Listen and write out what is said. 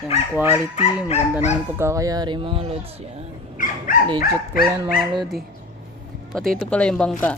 Yan, quality, maganda naman pagkakayari mga lods. Yan. Legit ko yan mga lodi. Pati ito pala yung bangka.